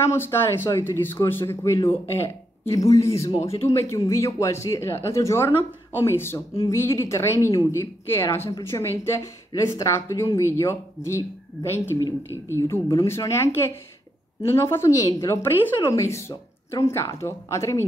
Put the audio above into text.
Lasciamo stare il solito discorso che quello è il bullismo. Se tu metti un video qualsiasi, l'altro giorno ho messo un video di 3 minuti che era semplicemente l'estratto di un video di 20 minuti di YouTube. Non mi sono neanche, non ho fatto niente, l'ho preso e l'ho messo troncato a 3 minuti.